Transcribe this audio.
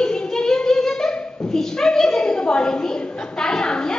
Tiffin carrier দিয়ে যেতেন, fish fry দিয়ে যেতে তো বলেননি। তাই আমি।